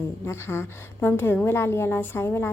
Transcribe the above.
นะคะ รวมถึงเวลาเรียนเราใช้เวลา